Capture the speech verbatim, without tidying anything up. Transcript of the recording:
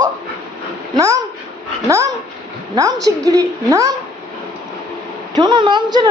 নাম নাম নাম শিগগিরি নাম। টোনো নামছে না।